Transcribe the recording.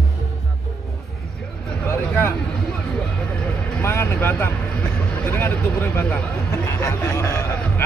Satu. Mbak Rika mangan ning Batam. Jenengan dituku ning Batam.